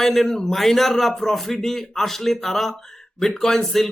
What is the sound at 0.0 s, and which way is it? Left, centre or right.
Speech, centre.